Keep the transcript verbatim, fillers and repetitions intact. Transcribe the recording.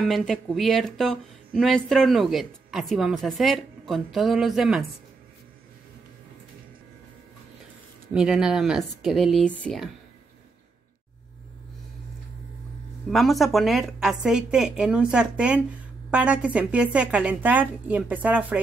Cubierto nuestro nugget. Así vamos a hacer con todos los demás. Mira nada más, qué delicia. Vamos a poner aceite en un sartén para que se empiece a calentar y empezar a freír.